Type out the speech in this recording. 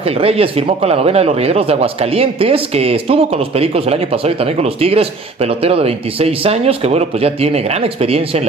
Ángel Reyes firmó con la novena de los Rieleros de Aguascalientes, que estuvo con los Pericos el año pasado y también con los Tigres, pelotero de 26 años, que bueno, pues ya tiene gran experiencia en la